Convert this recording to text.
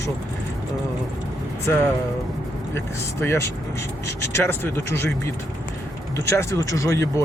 Що це як стаєш черствий до чужих бід, черствий до чужої болі.